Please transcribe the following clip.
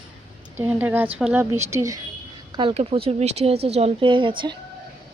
এখানটা গাছপালা বৃষ্টির, কালকে প্রচুর বৃষ্টি হয়েছে, জল পেয়ে গেছে।